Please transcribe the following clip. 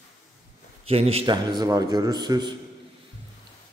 Geniş dəhlizi var, görürsüz.